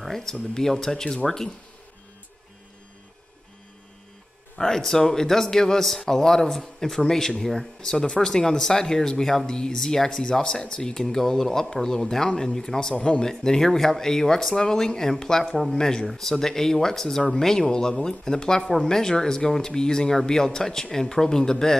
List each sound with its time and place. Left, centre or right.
0.0 s speech: centre
4.6 s speech: centre
9.5 s speech: centre
12.9 s speech: left
13.2 s speech: centre